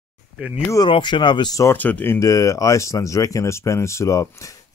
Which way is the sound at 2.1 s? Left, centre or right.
Left.